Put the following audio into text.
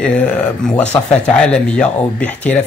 بمواصفات عالمية أو باحتراف.